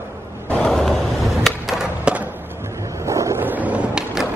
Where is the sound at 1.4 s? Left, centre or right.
Centre.